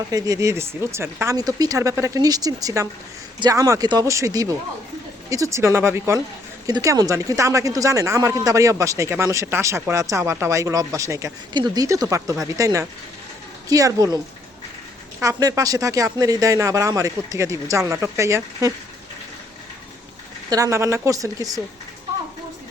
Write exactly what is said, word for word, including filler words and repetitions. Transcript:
তরকারি দিয়ে দিয়ে দিছি, বুঝছেন? তা আমি তো পিঠার ব্যাপারে একটা নিশ্চিন্ত ছিলাম যে আমাকে তো অবশ্যই দিব, ইচ্ছুক ছিল না ভাবি কন, কিন্তু কেমন জানি, কিন্তু আমরা কিন্তু জানেন আমার কিন্তু আবার এই অভ্যাস নাই কা, মানুষের আশা করা চাওয়া টাওয়া এগুলো অভ্যাস নাই কা, কিন্তু দিতে তো পারতো ভাবি, তাই না? কি আর বলুম, আপনার পাশে থাকে আপনারই দেয় না, আবার আমারে কোত্থেকে দিব জানলা টপকাইয়া। হুম। তো রান্না বান্না করছেন কিছু?